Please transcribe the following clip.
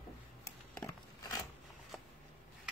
(no speech)